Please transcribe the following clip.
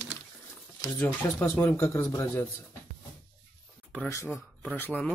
Ждем. Сейчас посмотрим, как разбродятся. Прошла ночь.